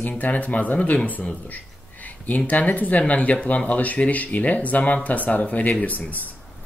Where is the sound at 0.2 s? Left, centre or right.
Left.